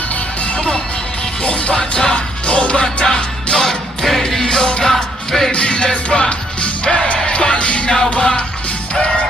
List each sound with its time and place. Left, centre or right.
0.5 s music: centre
1.5 s music: left
1.8 s music: centre
2.8 s music: centre
4.8 s music: centre
5.5 s music: left
7.9 s music: centre